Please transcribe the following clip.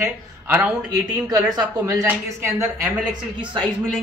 है। Around 18 colours आपको मिल जाएंगे इसके अंदर। M L XL की साइज मिलेंगी।